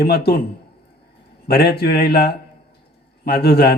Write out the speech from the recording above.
माध्यमातून बऱ्याच वेळेला माझं जाणं.